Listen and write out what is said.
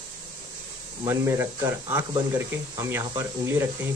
मन में रखकर आंख बंद करके हम यहाँ पर उंगली रखते हैं।